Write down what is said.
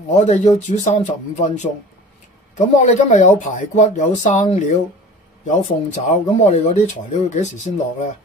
我哋要煮35分鐘。咁我哋今日有排骨、有生料、有鳳爪，咁我哋嗰啲材料幾時先落呢？